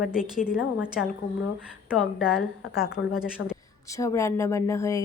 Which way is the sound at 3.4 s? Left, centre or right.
Left.